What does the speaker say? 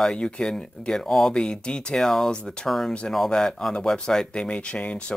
You can get all the details, the terms, and all that on the website. They may change, so